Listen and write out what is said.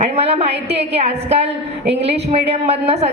आणि मला माहिती आहे की आजकाल इंग्लिश मीडियममधनं.